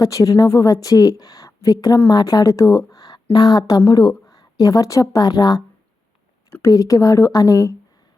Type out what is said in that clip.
చిరునవ్వు వచ్చి విక్రమ్ మాట్లాడుతూ, నా తమ్ముడు ఎవరు చెప్పారా పిరికివాడు అని?